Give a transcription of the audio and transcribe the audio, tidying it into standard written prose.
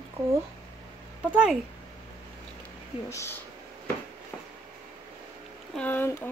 Ko. Patay. Yes. And